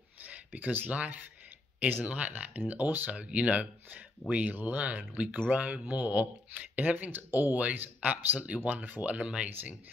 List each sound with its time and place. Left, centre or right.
0.2 s speech: right
3.1 s speech: right